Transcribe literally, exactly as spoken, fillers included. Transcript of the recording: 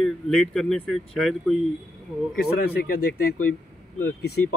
Late करने से शायद कोई किस तरह से क्या देखते हैं, कोई किसी।